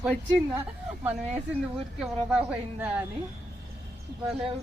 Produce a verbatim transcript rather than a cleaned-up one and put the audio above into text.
వచ్చిందా, మనం వేసింది ఊరికి వృధా పోయిందా అని. భలే.